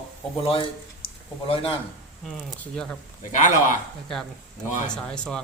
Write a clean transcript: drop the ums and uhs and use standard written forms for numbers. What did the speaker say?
ผมบ่ร้อย ผมบ่ร้อยนั่น สุดยอดครับ ในการเราอ่ะ ในการ ว้าย ไฟสายสว่าง